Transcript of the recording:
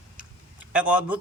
এক অদ্ভুত।